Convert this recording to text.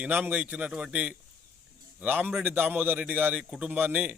ఇనాంగా ఇచ్చినటువంటి రాంరెడ్డి దామోదర్ రెడ్డి గారి కుటుంబాన్ని.